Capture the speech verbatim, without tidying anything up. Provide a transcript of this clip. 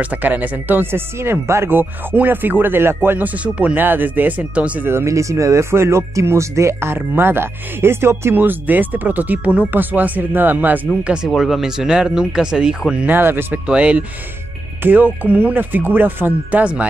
Esta cara en ese entonces. Sin embargo, una figura de la cual no se supo nada desde ese entonces de dos mil diecinueve fue el Optimus de Armada. Este Optimus de este prototipo no pasó a hacer nada más, nunca se volvió a mencionar, nunca se dijo nada respecto a él. Quedó como una figura fantasma.